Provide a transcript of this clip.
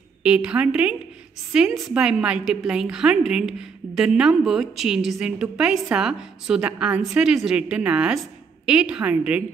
800. Since by multiplying 100, the number changes into paisa, so the answer is written as 800.